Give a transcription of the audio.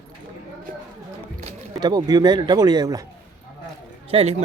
ဓာတ်ပုံဗီဒီယိုမြိုက်ဓာတ်ပုံလေးရိုက်ဦးလားရိုက်လေ။